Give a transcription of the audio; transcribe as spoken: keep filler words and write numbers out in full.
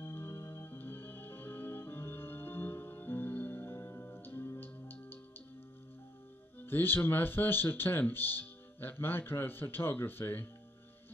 These were my first attempts at microphotography.